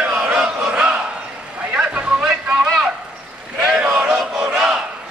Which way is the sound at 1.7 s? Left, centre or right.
Right.